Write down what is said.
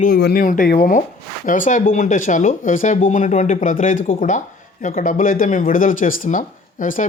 ఇవన్నీ ఉంటే ఇవ్వము. వ్యవసాయ భూమి ఉంటే చాలు. వ్యవసాయ భూమి ఉన్నటువంటి ప్రతి రైతుకు కూడా ఈ యొక్క డబ్బులు అయితే మేము విడుదల చేస్తున్నాం. వ్యవసాయ.